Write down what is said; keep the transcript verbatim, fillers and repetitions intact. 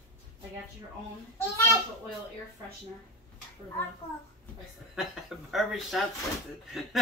I got your own essential oil air freshener for the Chrysler. Barbershop scented.